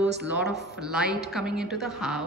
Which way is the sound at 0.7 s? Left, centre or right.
Centre.